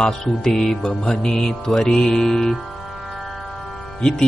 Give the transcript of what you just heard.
वासुदेव म्हणे त्वरे. इति.